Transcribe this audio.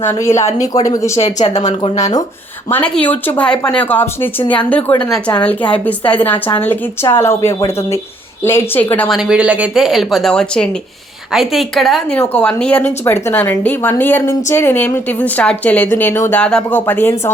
ఇలా అన్నీ కూడా మీకు షేర్ చేద్దాం అనుకుంటున్నాను. మనకి యూట్యూబ్ హైప్ అనే ఒక ఆప్షన్ ఇచ్చింది. అందరూ కూడా నా ఛానల్కి హైప్ ఇస్తే అది నా ఛానల్కి చాలా ఉపయోగపడుతుంది. లేట్ చేయకుండా మన వీడియోలోకి అయితే వెళ్ళిపోదాం, వచ్చేయండి. అయితే ఇక్కడ నేను ఒక 1 ఇయర్ నుంచి పెడుతున్నానండి. 1 ఇయర్ నుంచే నేనేమి టిఫిన్ స్టార్ట్ చేయలేదు. నేను దాదాపుగా 15